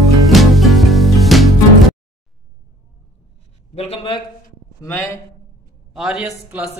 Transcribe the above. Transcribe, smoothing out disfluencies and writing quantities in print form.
Welcome back. मैं RS class.